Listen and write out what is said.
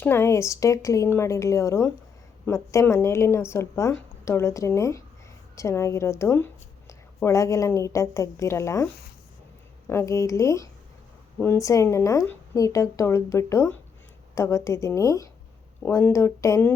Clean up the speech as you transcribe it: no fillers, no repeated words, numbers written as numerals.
ಎಷ್ಟೇ ಕ್ಲೀನ್ ಮಾಡಿರಲಿ ಅವರು, ಮತ್ತೆ ಮನೆಯಲ್ಲಿ ನಾವು ಸ್ವಲ್ಪ ತೊಳೆದ್ರೇ ಚೆನ್ನಾಗಿರೋದು. ಒಳಗೆಲ್ಲ ನೀಟಾಗಿ ತೆಗ್ದಿರಲ್ಲ. ಹಾಗೆ ಇಲ್ಲಿ ಹುಣಸೆಹಣ್ಣನ್ನು ನೀಟಾಗಿ ತೊಳೆದ್ಬಿಟ್ಟು ತಗೋತಿದ್ದೀನಿ. ಒಂದು 10.